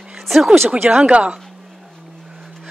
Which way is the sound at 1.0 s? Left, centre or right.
Right.